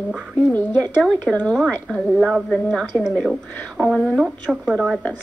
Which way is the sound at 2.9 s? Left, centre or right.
Right.